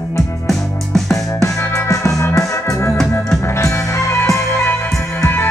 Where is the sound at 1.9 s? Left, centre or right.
Left.